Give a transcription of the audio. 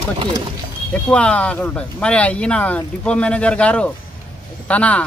వచ్చి ఎక్కువ అక్కడ ఉంటాయి. మరి ఈయన డిపో మేనేజర్ గారు తన